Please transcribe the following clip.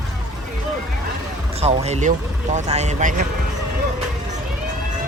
เข้าให้เร็ว ต่อสายให้ไวครับ